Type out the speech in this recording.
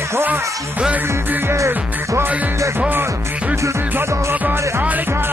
Baby, begin, body the con. It's a bit of body.